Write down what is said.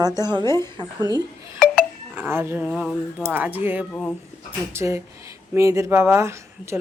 হবে এখনই। আর আজকে হচ্ছে মেয়েদের বাবা চলে।